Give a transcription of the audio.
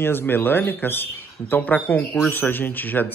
Melânicas. Então, para concurso a gente já